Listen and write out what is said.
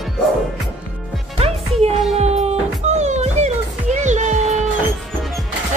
Hi, Cielo. Oh, little Cielos.